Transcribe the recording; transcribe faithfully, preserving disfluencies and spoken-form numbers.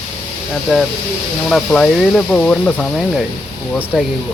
മറ്റേ നമ്മുടെ fly wheel ഇപ്പോൾ ഊരേണ്ട സമയം കഴിഞ്ഞു, പോസ്റ്റാക്കി.